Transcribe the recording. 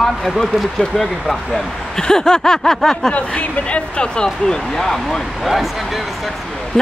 Er sollte mit Chauffeur gebracht werden. Das Team mit S-Klasse abholen. Ja, moin. Ja, ist ein gelbes Taxi.